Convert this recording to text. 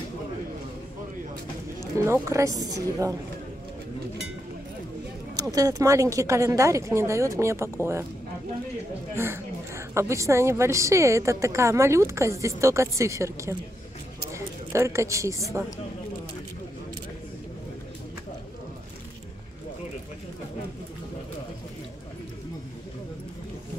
Но красиво. Вот этот маленький календарик не дает мне покоя. Обычно они большие, это такая малютка, здесь только циферки. Только числа.